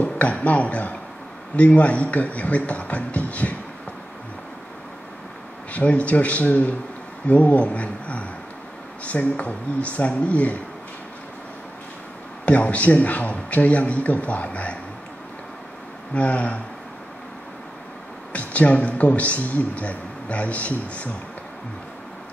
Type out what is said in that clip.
感冒的，另外一个也会打喷嚏。所以就是由我们身口意三业表现好这样一个法门，那比较能够吸引人来信受。